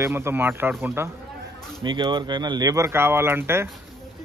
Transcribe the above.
ప్రేమతో మాట్లాడుకుంటా. మీకు ఎవరికైనా లేబర్ కావాలంటే.